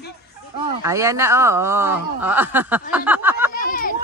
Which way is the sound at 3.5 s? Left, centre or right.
Left.